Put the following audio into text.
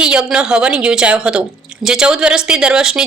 યજ્ઞ હવન યોજાયો હતો, જે 14 વર્ષથી દર વર્ષની.